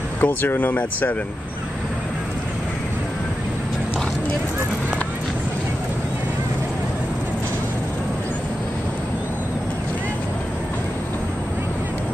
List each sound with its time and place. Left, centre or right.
0.2 s speech: left